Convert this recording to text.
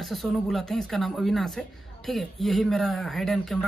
से सोनू बुलाते हैं, इसका नाम अविनाश है, ठीक है। यही मेरा head and camera.